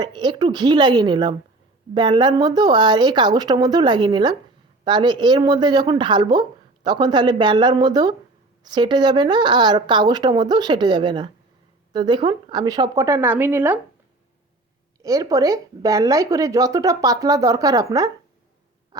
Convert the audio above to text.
একটু ঘি লাগিয়ে নিলাম ব্যানলার মধ্যেও আর এই কাগজটার মধ্যেও লাগিয়ে নিলাম। তাহলে এর মধ্যে যখন ঢালবো তখন তাহলে ব্যানলার মধ্যেও সেটে যাবে না আর কাগজটার মধ্যেও সেটে যাবে না। তো দেখুন আমি সব কটা নামিয়ে নিলাম। এরপরে ব্যানলাই করে যতটা পাতলা দরকার আপনার।